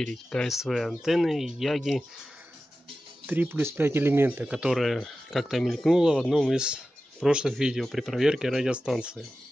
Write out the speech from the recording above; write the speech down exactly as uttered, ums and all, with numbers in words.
К С В антенны Яги три плюс пять элемента, которая как-то мелькнула в одном из прошлых видео при проверке радиостанции.